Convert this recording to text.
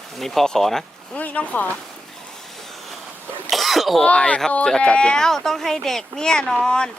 อันนี้พ่อขอนะ อุ้ยน้องขอ โอ้โหไอครับเจออากาศเย็น โตแล้วต้องให้เด็กเนี่ยนอน